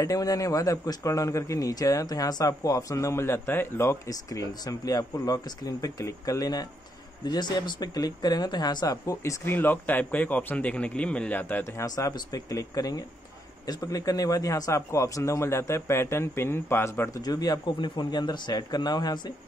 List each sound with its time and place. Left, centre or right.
0.0 s a man's voice: left
4.1 s a man's voice: left
7.2 s speech: left
11.8 s a man's voice: left
17.1 s a man's voice: left
17.7 s speech: left